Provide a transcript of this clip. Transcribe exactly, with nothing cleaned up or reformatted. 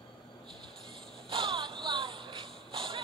Godlike.